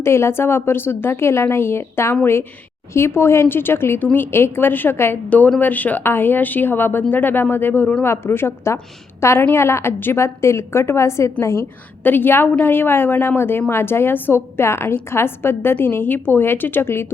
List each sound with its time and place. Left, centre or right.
0.0 s a woman's voice: left
12.0 s a woman's voice: left